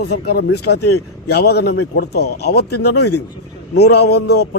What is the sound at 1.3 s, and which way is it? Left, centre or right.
A man's voice, left.